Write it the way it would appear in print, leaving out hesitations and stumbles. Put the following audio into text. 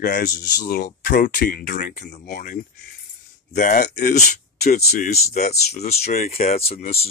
Guys, just a little protein drink in the morning. That is Tootsie's. That's for the stray cats, and this